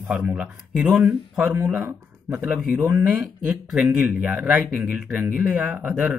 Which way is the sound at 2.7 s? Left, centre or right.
Right.